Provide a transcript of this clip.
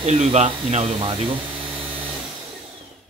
E lui va in automatico.